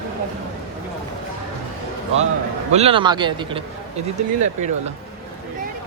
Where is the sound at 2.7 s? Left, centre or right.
Centre.